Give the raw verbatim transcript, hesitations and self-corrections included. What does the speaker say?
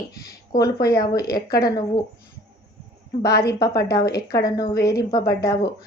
కోల్పోయావు, ఎక్కడ నువ్వు బాధింపబడ్డావు, ఎక్కడ నువ్వు వేధింపబడ్డావు.